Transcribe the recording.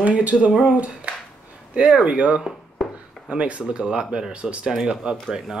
Bring it to the world. There we go. That makes it look a lot better. So it's standing up upright now.